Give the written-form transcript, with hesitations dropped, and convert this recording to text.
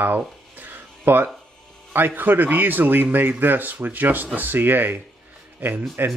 Out, but I could have easily made this with just the CA and